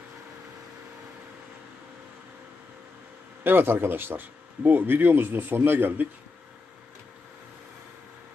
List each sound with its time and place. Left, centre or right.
3.4 s speech: right